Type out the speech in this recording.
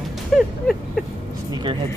Sneakerhead.